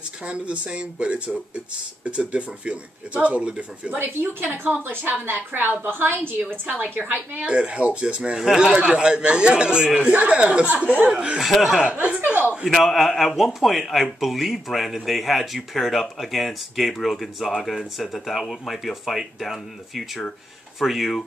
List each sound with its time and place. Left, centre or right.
0.2 s speech: right
4.0 s a woman's voice: right
7.4 s speech: right
11.3 s speech: centre
12.3 s speech: right
12.6 s speech: centre